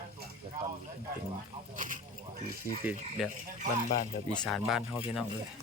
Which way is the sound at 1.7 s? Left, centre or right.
Right.